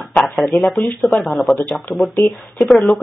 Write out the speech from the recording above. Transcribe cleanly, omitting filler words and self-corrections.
তাছাড়া জেলা police super Bhanupada Chakraborty, Tripura লোক।